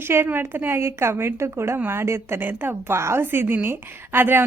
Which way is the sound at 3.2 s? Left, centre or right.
Right.